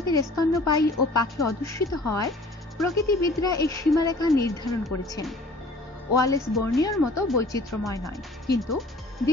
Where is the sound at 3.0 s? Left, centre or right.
Centre.